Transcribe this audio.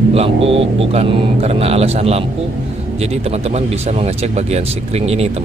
Lampu bukan karena alasan lampu, jadi teman-teman bisa mengecek bagian sikring ini, teman.